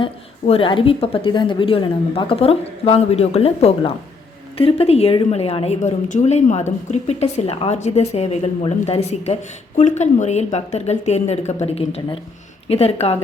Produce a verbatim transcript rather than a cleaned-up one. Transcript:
ஒரு அறிவிப்பை பற்றி தான் இந்த வீடியோவில் நம்ம பார்க்க போகிறோம். வாங்க, வீடியோக்குள்ளே போகலாம். திருப்பதி ஏழுமலையானை வரும் ஜூலை மாதம் குறிப்பிட்ட சில ஆர்ஜித சேவைகள் மூலம் தரிசிக்க குலுக்கல் முறையில் பக்தர்கள் தேர்ந்தெடுக்கப்படுகின்றனர். இதற்காக.